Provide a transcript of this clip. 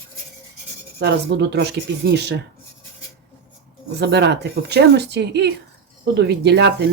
Зараз буду трошки пізніше забирати копченості і буду відділяти.